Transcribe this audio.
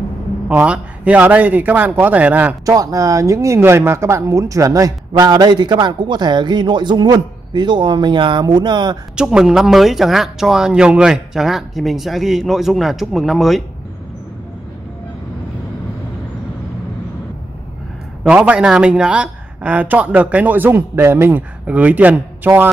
Đó, thì ở đây thì các bạn có thể là chọn những người mà các bạn muốn chuyển đây. Và ở đây thì các bạn cũng có thể ghi nội dung luôn. Ví dụ mình muốn chúc mừng năm mới chẳng hạn cho nhiều người chẳng hạn, thì mình sẽ ghi nội dung là chúc mừng năm mới. Đó, vậy là mình đã chọn được cái nội dung để mình gửi tiền cho.